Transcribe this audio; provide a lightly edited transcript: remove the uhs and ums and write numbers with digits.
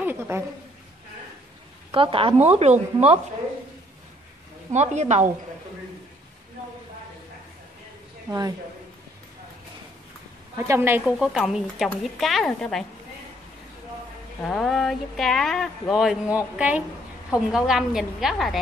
Các bạn có cả mướp luôn, mướp với bầu. Rồi ở trong đây cô có trồng diếp cá rồi các bạn. Diếp cá rồi một cái thùng rau răm nhìn rất là đẹp.